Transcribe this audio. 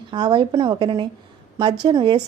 ఆ వైపున ఒకరిని, మధ్యను.